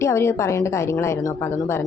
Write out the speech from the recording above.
അവർ പറയേണ്ട കാര്യങ്ങളായിരുന്നു. അപ്പോൾ അതൊന്നും പറഞ്ഞു.